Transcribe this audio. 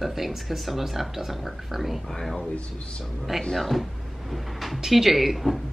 The things, because Sonos app doesn't work for me. I always use Sonos. I know. TJ.